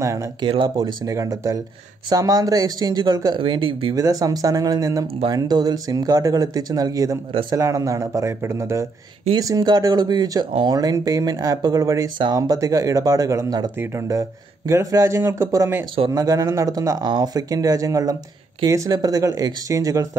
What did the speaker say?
കേരള പോലീസിന്റെ കണ്ടെത്തൽ. സമാന്തര എക്സ്ചേഞ്ചുകൾക്ക് വേണ്ടി വിവിധ സംസ്ഥാനങ്ങളിൽ നിന്നും വൻതോതിൽ സിം കാർഡുകൾ എത്തിച്ചു നൽകിയതും റസലാണെന്നാണ് പറയപ്പെടുന്നത്. ഈ സിം കാർഡുകൾ ഉപയോഗിച്ച് ഓൺലൈൻ പേയ്മെന്റ് ആപ്പുകൾ വഴി സാമ്പത്തിക ഇടപാടുകളും നടത്തിയിട്ടുണ്ട്. ഗൾഫ് രാജ്യങ്ങൾക്ക് പുറമെ സ്വർണ്ണഖനനം നടത്തുന്ന ആഫ്രിക്കൻ രാജ്യങ്ങളിലും കേസിലെ പ്രതികൾ എക്സ്ചേഞ്ചുകൾ.